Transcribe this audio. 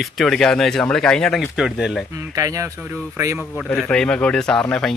Gift കൊടുക്കാന്ന് വെച്ചാൽ നമ്മൾ കഴിഞ്ഞ വട്ടം ഗിഫ്റ്റ് കൊടുത്തല്ലേ? കഴിഞ്ഞ ദിവസം ഒരു ഫ്രെയിം ഒക്കെ കൊടുത്തു. ഒരു ഫ്രെയിമൊക്കെ കൊടുത്ത് സാറിനെ.